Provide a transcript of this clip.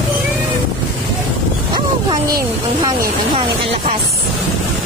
Ah, ang hangin, ang hangin, ang hangin, ang lakas.